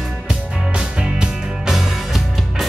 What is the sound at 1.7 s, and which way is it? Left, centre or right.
Music, centre.